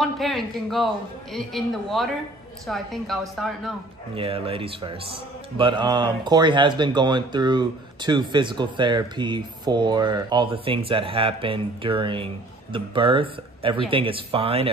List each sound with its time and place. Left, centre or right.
0.0 s a woman's voice: centre
4.1 s speech: centre